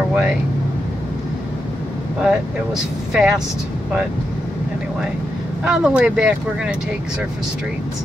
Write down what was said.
Way. But it was fast, but anyway. On the way back, we're going to take surface streets.